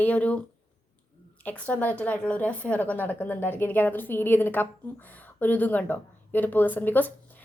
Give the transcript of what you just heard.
ഒരു extra marital ആയിട്ടുള്ള ഒരു അഫെയർ ഒക്കെ നടക്കുന്നുണ്ടായിരിക്കും. എനിക്ക് അങ്ങനത്തെ ഫീൽ ചെയ്തിട്ടുണ്ട്. കപ്പും ഒരു ഇതും കണ്ടോ ഈ ഒരു പേഴ്സൺ, because.